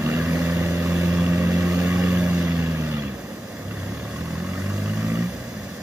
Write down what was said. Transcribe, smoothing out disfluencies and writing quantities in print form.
(no speech)